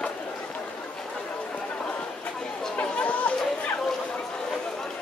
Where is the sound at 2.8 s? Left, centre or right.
Left.